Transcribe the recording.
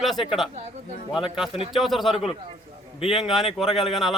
Class ఇక్కడ వాళ్ళకి కాస్త నిత్యావసర సరుకులు, బియ్యం కానీ కూరగాయలు కానీ అలా.